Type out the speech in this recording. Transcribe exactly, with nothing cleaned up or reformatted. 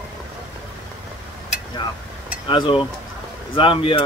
Ja, also sagen wir.